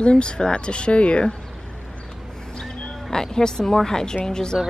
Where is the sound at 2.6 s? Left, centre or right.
Left.